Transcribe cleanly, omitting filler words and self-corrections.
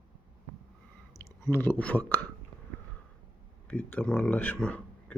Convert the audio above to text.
Bunda da ufak bir damarlaşma.